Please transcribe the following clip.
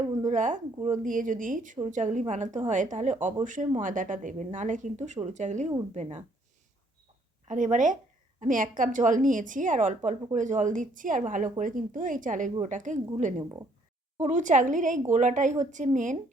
বন্ধুরা, গুঁড়ো দিয়ে যদি সরু চাকলি বানাতে হয় তাহলে অবশ্যই ময়দাটা দেবেন, নাহলে কিন্তু সরু চাকলি উঠবে না। আর এবারে আমি 1 কাপ জল নিয়েছি আর অল্প অল্প করে জল দিচ্ছি আর ভালো করে কিন্তু এই চালের গুঁড়োটাকে গুলে নেব। সরু চাকলির এই গোলাটাই হচ্ছে মেন।